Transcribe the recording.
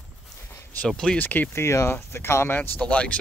So please keep the comments, the likes,